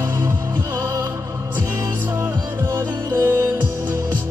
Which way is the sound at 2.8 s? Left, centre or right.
Right.